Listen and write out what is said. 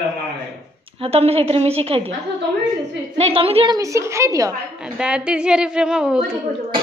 ଆଉ ତମେ ସେଇଥିରେ ମିଶିକି ଖାଇଦିଅ। ନାଇଁ, ତମେ ଦି ଜଣ ମିଶିକି ଖାଇଦିଅ। ଦାଦି ଝିଆରୀ ପ୍ରେମ ବହୁତ।